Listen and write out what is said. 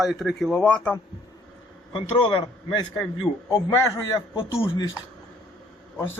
2,3 кВт. Контролер MakeSky Blue обмежує потужність. Ось.